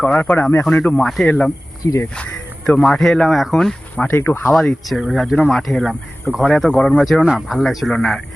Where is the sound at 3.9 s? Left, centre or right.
Left.